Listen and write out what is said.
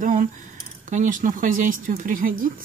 Да, он, конечно, в хозяйстве пригодится.